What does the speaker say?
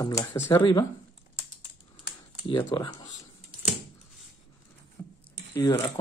Ensamblaje hacia arriba y atoramos. Y ahora